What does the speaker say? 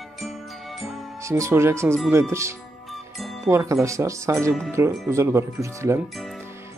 Şimdi soracaksınız bu nedir? Bu arkadaşlar sadece burada özel olarak üretilen.